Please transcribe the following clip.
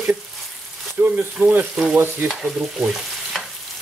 Все мясное, что у вас есть под рукой.